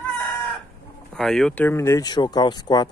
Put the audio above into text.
Aí eu terminei de chocar os quatro.